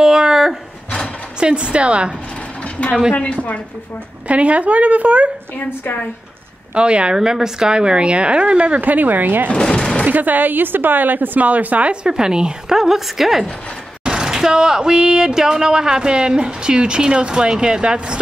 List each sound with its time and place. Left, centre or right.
0.0 s speech: centre
1.4 s speech: right
4.3 s speech: right
6.7 s speech: right
7.2 s speech: centre
8.8 s a woman's voice: right
9.5 s a sound: left
10.0 s a woman's voice: right
11.9 s a woman's voice: right; by 13.5 s centre
14.0 s speech: centre